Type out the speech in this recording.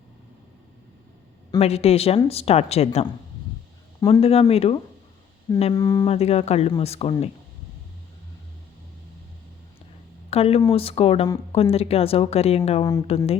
Meditation start చేద్దాం. ముందుగా మీరు నెమ్మదిగా కళ్ళు మూసుకోండి. కళ్ళు మూసుకోవడం కొందరికి అసౌకర్యంగా ఉంటుంది.